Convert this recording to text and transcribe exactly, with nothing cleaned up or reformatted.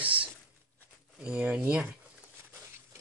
And yeah.